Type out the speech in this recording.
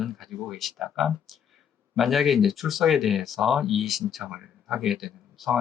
가지고 계시다가 만약에 이제 출석에 대해서 이의 신청을 하게 되는 상황.